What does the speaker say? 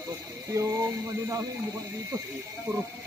Yung ano namin, mukha dito. Puro.